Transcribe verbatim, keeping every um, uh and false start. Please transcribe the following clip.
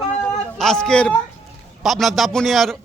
আজকের পাবনার দাপুনিয়ার।